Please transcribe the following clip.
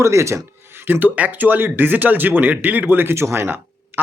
করে দিয়েছেন, কিন্তু অ্যাকচুয়ালি ডিজিটাল জীবনে ডিলিট বলে কিছু হয় না।